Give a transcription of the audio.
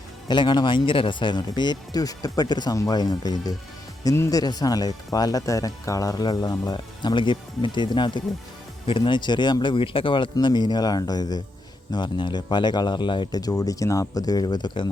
ഇതെല്ലാം കാണാൻ ഭയങ്കര രസമായിരുന്നു കേട്ടോ. ഇപ്പോൾ ഏറ്റവും ഇഷ്ടപ്പെട്ടൊരു സംഭവമായിരുന്നു കേട്ടോ ഇത്. എന്ത് രസമാണല്ലേ, പലതരം കളറിലുള്ള നമ്മൾ മറ്റേ ഇതിനകത്തേക്ക് ഇടുന്ന ചെറിയ നമ്മൾ വീട്ടിലൊക്കെ വളർത്തുന്ന മീനുകളാണ് കേട്ടോ ഇത് എന്ന് പറഞ്ഞാൽ. പല കളറിലായിട്ട് ജോഡിക്ക് 40 70 ഒക്കെ.